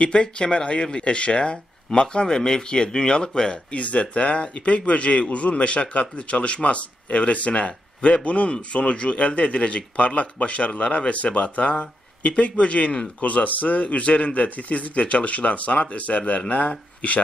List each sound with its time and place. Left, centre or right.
0.0 s speech: left
3.7 s a man's voice: left
8.5 s a man's voice: left
13.2 s a man's voice: left